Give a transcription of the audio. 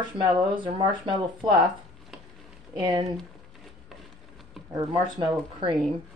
Marshmallows or marshmallow fluff in, or marshmallow cream.